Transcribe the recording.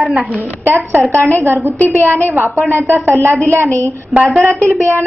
नाही. त्यात सरकारने घरगुती बियाणे वापरण्याचा सल्ला दिल्याने बाजारातील बियाणे.